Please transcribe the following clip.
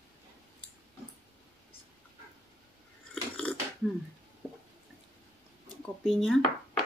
Kopinya.